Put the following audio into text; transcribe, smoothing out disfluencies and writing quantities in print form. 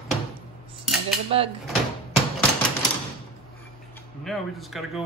Snug as a bug. Now we just gotta go